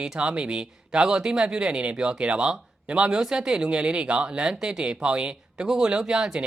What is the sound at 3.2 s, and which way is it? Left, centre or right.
Speech, centre.